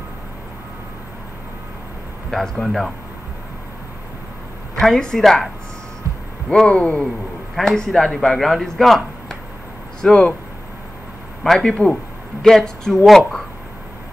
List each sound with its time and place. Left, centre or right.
2.3 s speech: centre
4.8 s a woman's voice: centre
6.5 s speech: centre
7.5 s speech: centre
10.0 s speech: centre
11.4 s speech: centre